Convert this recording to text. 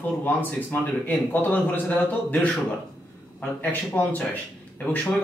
416 multiply N কতবার ঘুরেছে দেখো তো, 150 বার, আর 150, এবং সময়।